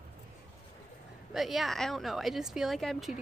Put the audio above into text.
But yeah, I don't know. I just feel like I'm cheating.